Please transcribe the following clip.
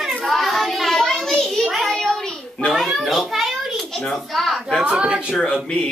Wile E. Coyote. No, no. Coyote. No. That's a picture of me.